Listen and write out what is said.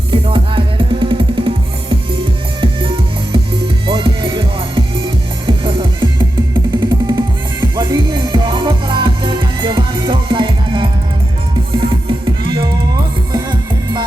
คิดฮอดอ้ายได้เด้อ โอเค คิดฮอด วันที่ 22 มกราเจอกันอยู่บ้านโชคชัยนะครับ ยกมือขึ้นบ